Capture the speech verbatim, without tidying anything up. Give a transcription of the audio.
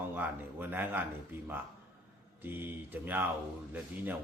ကနေဝန်ထမ်းကနေပြီးမှဒီဓားပြကိုလက်သီးနဲ့။